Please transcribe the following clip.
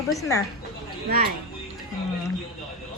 Ubos na. Bye.